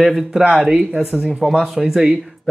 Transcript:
Breve trarei essas informações aí.